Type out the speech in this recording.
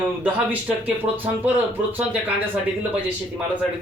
10-20% प्रोत्साहन त्या कांद्यासाठी दिलं पाहिजे, शेतीमालासाठी.